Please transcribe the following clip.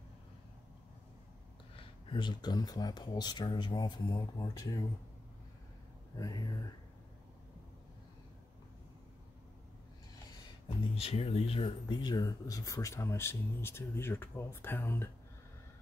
Here's a gun flap holster as well from World War II. Right here. And these here, this is the first time I've seen these two. These are 12-pound.